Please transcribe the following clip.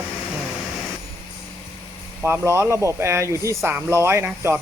ความร้อนระบบแอร์อยู่ที่ 300 นะ จอด